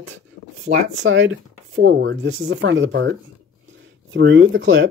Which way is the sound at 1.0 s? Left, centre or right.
Right.